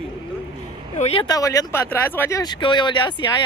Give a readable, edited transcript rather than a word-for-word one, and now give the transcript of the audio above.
Tranquilo. Eu ia estar olhando pra trás, olha, acho que eu ia olhar assim, ai,